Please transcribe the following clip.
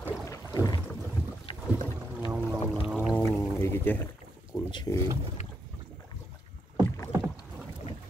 ងងងងអីគេចេះគល់ឈើ។